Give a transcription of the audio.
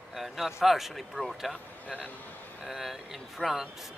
Not partially brought up in France.